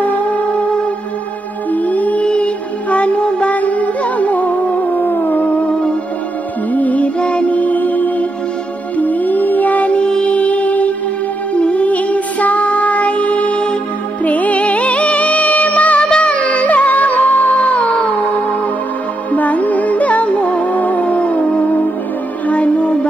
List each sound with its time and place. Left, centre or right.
1.7 s music: left
2.2 s music: left
3.5 s music: left
6.7 s music: left
7.2 s music: left
10.3 s music: left
16.0 s music: left
19.3 s music: left